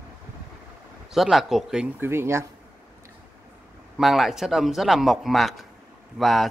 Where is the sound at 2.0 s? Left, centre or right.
Right.